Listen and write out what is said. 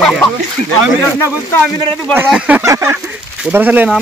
अमीर अपना गुस्सा अमीर तो बढ़ रहा है। उधर से लेना।